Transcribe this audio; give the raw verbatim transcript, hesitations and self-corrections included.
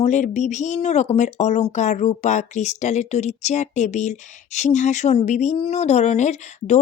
আমলের বিভিন্ন রকমের অলংকার, রূপা, ক্রিস্টালের তৈরি চেয়ার, টেবিল, সিংহাসন, বিভিন্ন ধরনের।